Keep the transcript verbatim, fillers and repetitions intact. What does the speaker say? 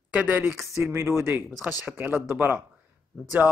كذلك السي الميلودي ما تبقاش تحك على الدبره انت.